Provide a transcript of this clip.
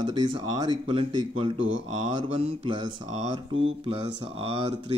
That is R equivalent equal to R1 plus R2 plus R3.